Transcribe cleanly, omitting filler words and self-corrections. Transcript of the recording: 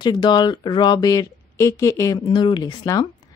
দল রবের AKM Nurul Islam.